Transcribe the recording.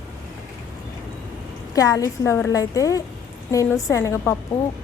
క్యాలీఫ్లవర్లు అయితే నేను శనగపప్పు.